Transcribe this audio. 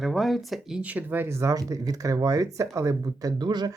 Закриваються, інші двері завжди відкриваються, але будьте дуже.